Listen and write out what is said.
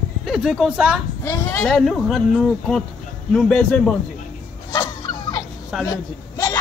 Li di konsa, lè nou rann nou kont nou bezwen Bondye. Sa l vle di. Men.